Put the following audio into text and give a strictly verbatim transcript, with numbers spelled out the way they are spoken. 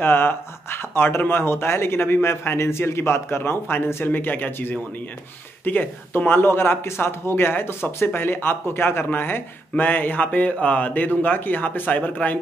Order में होता है, लेकिन अभी मैं फाइनेंशियल की बात कर रहा हूँ, फाइनेंशियल में क्या क्या चीज़ें होनी है, ठीक है। तो मान लो अगर आपके साथ हो गया है तो सबसे पहले आपको क्या करना है, मैं यहाँ पे दे दूंगा कि यहाँ पे साइबर क्राइम।